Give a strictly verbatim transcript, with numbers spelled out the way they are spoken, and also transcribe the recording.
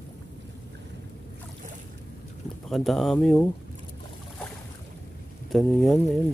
Napakadami oh. Ito nyo yan, ayun.